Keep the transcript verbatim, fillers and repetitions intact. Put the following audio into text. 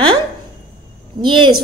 Yes.